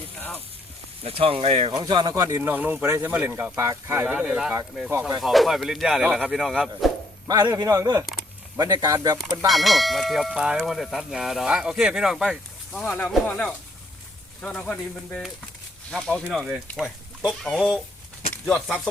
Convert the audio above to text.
และช่องไอ้ของช่องนครอินทร์น้องนุ่งไปได้ใช้มาเล่นกับฝากค่ายไปเลยฝากคอกไป ขอบค่อยไปลิ้นย่าเลยแหละครับพี่น้องครับ มาเด้อพี่น้องเด้อบรรยากาศแบบบ้านๆเฮา มาเที่ยวปลาแล้วมันได้ตัดหญ้าดอก อ่ะโอเคพี่น้องไปมาฮอดแล้วมาฮอดแล้วช่องนครอินทร์เพิ่นไปรับเอาพี่น้องเลย โอ้ยตกเอายอดทรัพย์